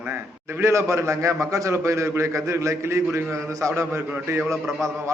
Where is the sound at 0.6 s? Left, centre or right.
Right.